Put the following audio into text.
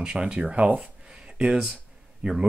Sunshine to your health is your mood.